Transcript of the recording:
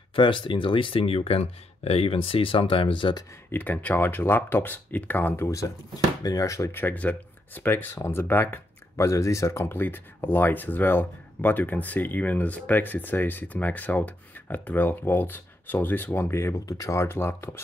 First, in the listing you can even see sometimes that it can charge laptops. It can't do that. When you actually check the specs on the back, by the way, these are complete lights as well, but you can see even in the specs it says it max out at 12 volts, so this won't be able to charge laptops.